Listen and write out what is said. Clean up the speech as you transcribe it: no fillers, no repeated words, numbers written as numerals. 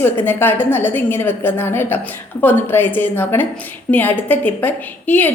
വെക്കുന്നതിനെക്കാട്ടും നല്ലത് ഇങ്ങനെ വെക്കുന്നതാണ് കേട്ടോ. അപ്പോൾ ഒന്ന് ട്രൈ ചെയ്ത് നോക്കണേ. ഇനി അടുത്ത ടിപ്പ്, ഈ ഒരു